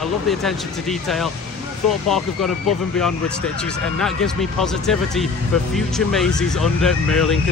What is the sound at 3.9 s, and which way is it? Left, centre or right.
Speech, centre.